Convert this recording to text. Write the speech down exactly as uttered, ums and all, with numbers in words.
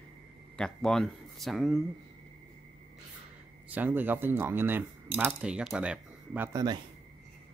Carbon sắn sắn từ gốc đến ngọn nha anh em. Bát thì rất là đẹp, bát tới đây.